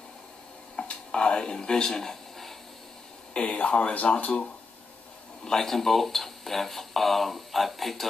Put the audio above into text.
I envisioned a horizontal lightning bolt that I picked up.